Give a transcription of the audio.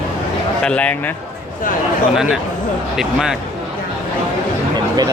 แต่แรงนะ ตัวนั้นน่ะ ติดมาก เห็นเวลา